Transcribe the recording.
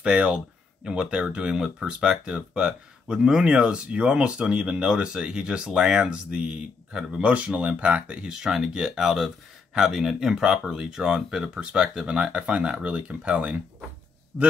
Failed in what they were doing with perspective. But with Munoz, you almost don't even notice it. He just lands the kind of emotional impact that he's trying to get out of having an improperly drawn bit of perspective, and I find that really compelling. This